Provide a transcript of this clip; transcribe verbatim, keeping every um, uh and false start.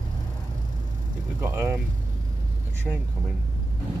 I think we've got um, a train coming.